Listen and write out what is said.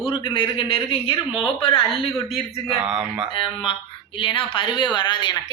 ஊருக்கு நெருங்க நெருங்க இங்கே முகப்பரு அள்ளி கொட்டிருச்சுங்க. ஆமா. ஆமா, இல்லைன்னா பருவே வராது எனக்கு.